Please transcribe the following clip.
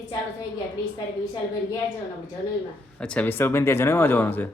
ચાલુ થઈ ગયા. 30 તારીખ વિશાલભાઈ ગયા જવાનું આપણે જનોઈમાં. અચ્છા, વિશાલભાઈ ત્યાં જનોઈમાં જવાનું છે.